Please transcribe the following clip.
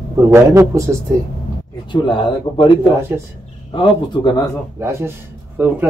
Pues bueno, pues Qué chulada, compadrito. Gracias. Ah, pues tu canazo. Gracias. Fue un placer.